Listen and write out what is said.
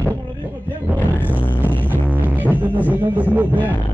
Como lo dijo el tiempo. Internacional de WPA.